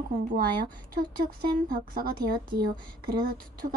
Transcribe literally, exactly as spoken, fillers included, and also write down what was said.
공부하여 척척쌤 박사가 되었지요. 그래서 투투가.